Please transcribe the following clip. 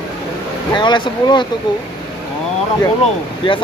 Nek oleh 10 tuku. Oh, 20. Biasa.